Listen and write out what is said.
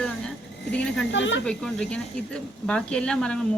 പറഞ്ഞാൽ ഇതിങ്ങനെ കണ്ടിന്യൂസ് പോയിക്കൊണ്ടിരിക്കുന്ന ഇത് ബാക്കി എല്ലാ മരങ്ങളും.